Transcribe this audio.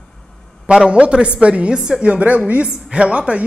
Para uma outra experiência, e André Luiz relata